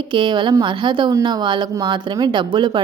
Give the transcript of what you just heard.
కేవలం అర్హత ఉన్న వాళ్ళకు మాత్రమే డబ్బులు.